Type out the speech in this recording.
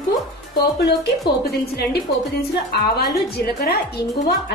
పోపులోకి పోపు దినుసులు అండి. పోపు దినుసులు ఆవాలు, జీలకర్ర, ఇంగువ,